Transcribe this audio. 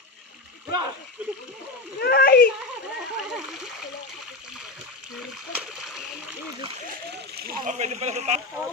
Ay! Pwede pala sa.